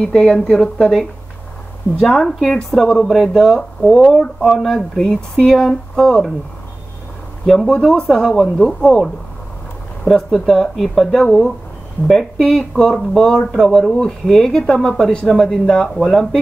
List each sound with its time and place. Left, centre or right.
0.0 s speech: centre
2.0 s speech: centre
7.4 s speech: centre